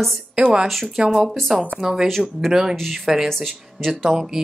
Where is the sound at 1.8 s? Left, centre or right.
Centre.